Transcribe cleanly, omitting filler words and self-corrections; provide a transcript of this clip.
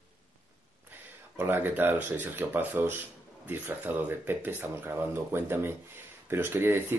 Hola, ¿qué tal? Soy Sergio Pazos, disfrazado de Pepe, estamos grabando Cuéntame, pero os quería decir